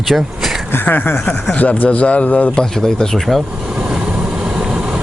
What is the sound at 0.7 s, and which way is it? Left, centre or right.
A man's voice, left.